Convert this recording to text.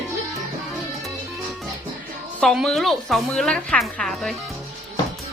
สองมือลูก สองมือแล้วก็ถ่างขาตวย